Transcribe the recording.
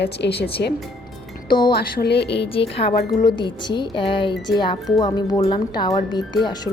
এসেছে। তো আসলে এই যে খাবারগুলো দিচ্ছি, এই যে আপু আমি বললাম টাওয়ার বিতে আসলে।